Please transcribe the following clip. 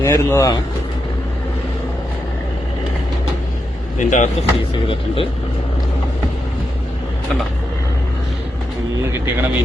വരുന്നതാണ്. ഇതിന്റെ അകത്ത് ഫ്രീസ് ചെയ്തിട്ടുണ്ട്. കണ്ടോ, ഇന്ന് കിട്ടിയേക്കണ മീൻ.